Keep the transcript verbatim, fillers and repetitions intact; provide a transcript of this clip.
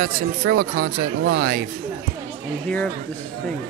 That's in Thriller concert live. And here this thing.